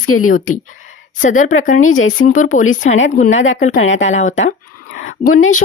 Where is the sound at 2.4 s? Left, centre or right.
Left.